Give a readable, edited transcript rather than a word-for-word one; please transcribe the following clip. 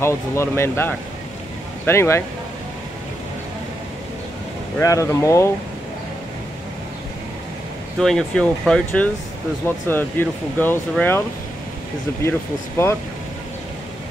Holds a lot of men back. But anyway, we're out of the mall, doing a few approaches. There's lots of beautiful girls around. This is a beautiful spot.